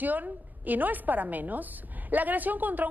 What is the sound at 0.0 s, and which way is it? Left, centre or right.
A woman's voice, right.